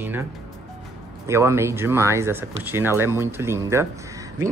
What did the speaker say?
Eu amei demais essa cortina, ela é muito linda.